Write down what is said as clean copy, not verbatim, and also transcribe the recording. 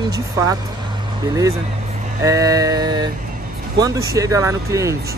De fato, beleza? Quando chega lá no cliente,